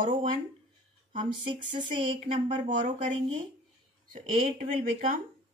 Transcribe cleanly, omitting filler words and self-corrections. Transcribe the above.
Borrow 1, हम 6 से एक नंबर बोरो करेंगे, so 8 will become.